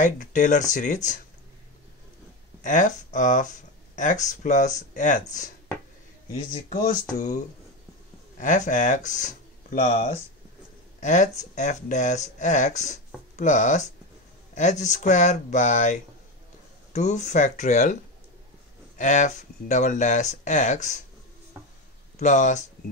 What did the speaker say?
Write the Taylor series f of x plus h is equals to fx plus h f dash x plus h square by 2 factorial f double dash x plus.